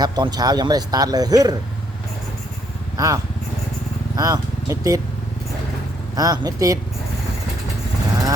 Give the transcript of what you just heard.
ครับตอนเช้ายังไม่ได้สตาร์ทเลยฮึร อ้าว อ้าวไม่ติด อ้าวไม่ติด